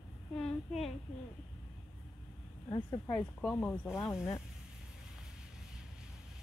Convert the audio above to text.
I'm surprised Cuomo's allowing that.